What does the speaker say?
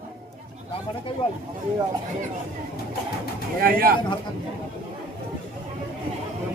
મને કયું હાલ? અહીંયા.